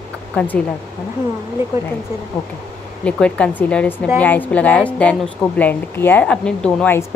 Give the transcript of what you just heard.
Concealer है ना? हाँ, liquid concealer. Okay, liquid concealer इसने अपनी आईज़ पे लगाया, then उसको ब्लेंड किया है अपने दोनों आईज़ पे।